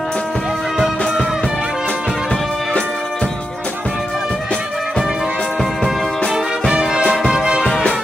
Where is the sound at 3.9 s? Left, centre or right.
Centre.